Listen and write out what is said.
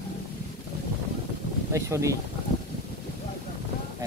Sodi.